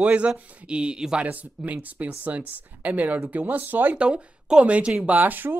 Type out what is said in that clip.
Coisa, e várias mentes pensantes é melhor do que uma só, então comente aí embaixo.